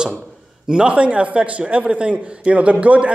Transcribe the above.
Nothing affects you. Everything, the good.